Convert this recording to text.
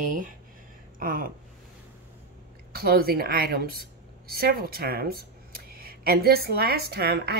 Clothing items several times, and this last time I